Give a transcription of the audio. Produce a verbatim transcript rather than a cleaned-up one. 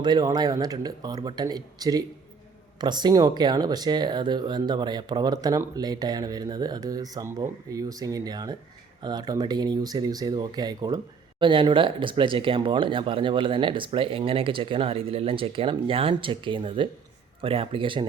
Mobile ഓണായി വന്നിട്ടുണ്ട്. Power button ഇച്ചിരി പ്രസ്സിങ് ഓക്കെയാണ്, പക്ഷേ അത് എന്താ പറയുക, പ്രവർത്തനം ലേറ്റായാണ് വരുന്നത്. അത് സംഭവം യൂസിങ്ങിന്റെ ആണ്. അത് ഓട്ടോമാറ്റിക് ഇനി യൂസ് ചെയ്ത് യൂസ് ചെയ്ത് ഓക്കെ ആയിക്കോളും. അപ്പോൾ ഞാനിവിടെ ഡിസ്പ്ലേ ചെക്ക് ചെയ്യാൻ പോവാണ്. ഞാൻ പറഞ്ഞ പോലെ തന്നെ ഡിസ്പ്ലേ എങ്ങനെയൊക്കെ ചെക്ക് ചെയ്യണം ആ രീതിയിലെല്ലാം ചെക്ക് ചെയ്യണം. ഞാൻ ചെക്ക് ചെയ്യുന്നത് ഒരു ആപ്ലിക്കേഷൻ.